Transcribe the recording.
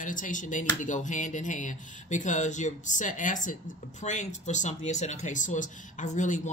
Meditation, they need to go hand in hand, because you're praying for something. You said, okay, source, I really want.